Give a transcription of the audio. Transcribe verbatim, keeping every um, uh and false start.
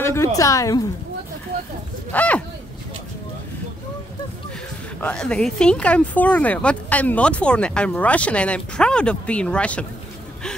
A good time. Ah. They think I'm foreigner, but I'm not foreigner. I'm Russian and I'm proud of being Russian.